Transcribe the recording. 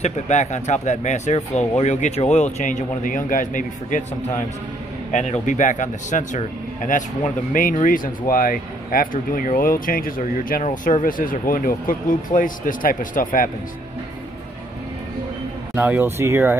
Tip it back on top of that mass airflow, or you'll get your oil change and one of the young guys maybe forget sometimes, and it'll be back on the sensor. And that's one of the main reasons why after doing your oil changes or your general services or going to a QuickLube place, this type of stuff happens. Now you'll see here I